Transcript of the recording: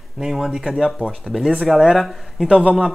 Nenhuma dica de aposta, beleza, galera? Então vamos lá.